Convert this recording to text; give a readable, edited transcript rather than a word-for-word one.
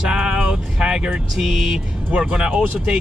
South Haggerty. We're gonna also take